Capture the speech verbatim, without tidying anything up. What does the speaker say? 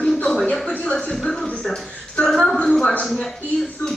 Крім того, я б хотіла ще звернутися, сторона обвинувачення і суд.